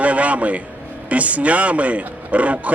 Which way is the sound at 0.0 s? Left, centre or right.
Right.